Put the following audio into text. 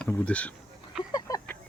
Будеш.